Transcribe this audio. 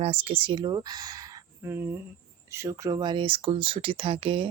আজকে ছিল শুক্রবারে স্কুল ছুটি থাকে।